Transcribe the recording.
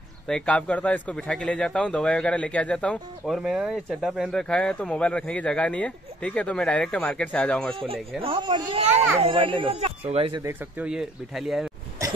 तो एक काम करता हूँ, इसको बिठा के ले जाता हूँ, दवाई वगैरह लेके आ जाता हूँ। और मैं ये चड्डा पहन रखा है तो मोबाइल रखने की जगह नहीं है, ठीक है, तो मैं डायरेक्ट मार्केट से आ जाऊंगा इसको लेके, है ना। मोबाइल ले लो। तो गाइस ये देख सकते हो, ये बिठा लिया है।